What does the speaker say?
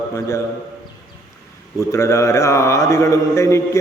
പുത്രധാരാദികളുണ്ടെനിക്ക്.